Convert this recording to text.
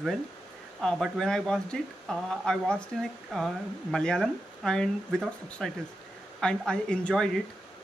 Well. But when I watched it, I watched in Malayalam and without subtitles, and I enjoyed it.